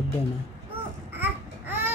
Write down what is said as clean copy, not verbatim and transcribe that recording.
Dana.